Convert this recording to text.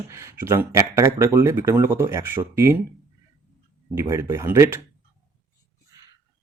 সুতরাং 1 টাকায় ক্রয় করলে বিক্রয় মূল্য কত? 103 divided by 100।